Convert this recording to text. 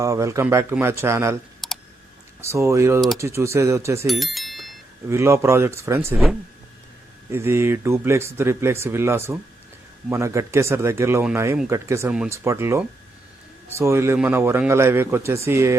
Welcome back to my channel. So ఈరోజు వచ్చి చూసేది వచ్చేసి villa projects friends. ఇది డూప్లెక్స్, త్రిప్లెక్స్ విల్లాస్ మన ఘట్కేసర్ దగ్గరలో ఉన్నాయి, ఘట్కేసర్ మున్సిపాలిటీలో. సో ఇది మన వరంగల్ హైవేకి వచ్చేసి.